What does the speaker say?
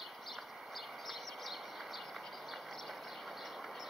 (no speech)